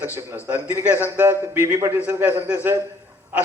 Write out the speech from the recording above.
हस्तक्षेप नसतं. आणि तिने काय सांगतात, बीबी पाटील सर काय सांगते सर?